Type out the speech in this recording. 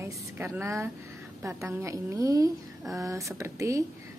Karena batangnya ini seperti